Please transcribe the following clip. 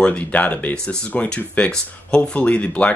The database. This is going to fix, hopefully, the black